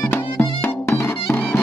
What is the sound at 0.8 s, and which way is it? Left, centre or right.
Music, left.